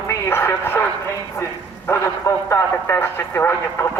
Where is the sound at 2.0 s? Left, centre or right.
Left.